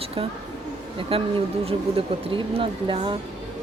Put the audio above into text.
Яка мені дуже буде потрібна для.